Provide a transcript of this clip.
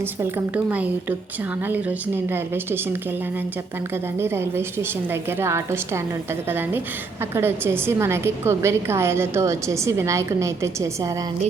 Welcome to my YouTube channel. ఈరోజు నేను railway స్టేషన్కి వెళ్ళానని చెప్పాను కదండి. రైల్వే స్టేషన్ దగ్గర ఆటో స్టాండ్ ఉంటుంది కదండి, అక్కడ వచ్చేసి మనకి కొబ్బరికాయలతో వచ్చేసి వినాయకుడిని అయితే చేశారా అండి.